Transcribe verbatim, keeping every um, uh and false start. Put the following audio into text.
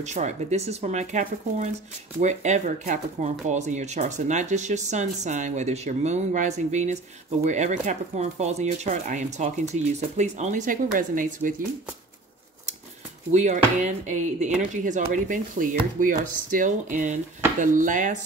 Chart, but this is for my Capricorns, wherever Capricorn falls in your chart. So not just your sun sign, whether it's your moon, rising, Venus, but wherever Capricorn falls in your chart, I am talking to you. So please only take what resonates with you. We are in a, the energy has already been cleared. We are still in the last